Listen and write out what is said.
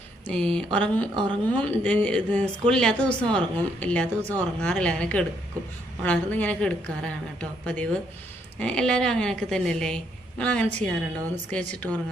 ഉറങ്ങും. സ്കൂളില്ലാത്ത ദിവസം ഉറങ്ങും, ഇല്ലാത്ത ദിവസം ഉറങ്ങാറില്ല. അങ്ങനെ കിടക്കും, ഉണർന്ന് ഇങ്ങനെ കിടക്കാറാണ് കേട്ടോ പതിവ്. എല്ലാവരും അങ്ങനെയൊക്കെ തന്നെയല്ലേ? നിങ്ങളങ്ങനെ ചെയ്യാറുണ്ടോ നിസ്കരിച്ചിട്ട് ഉറങ്ങാൻ?